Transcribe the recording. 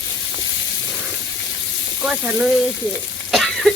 কষানো হয়েছে।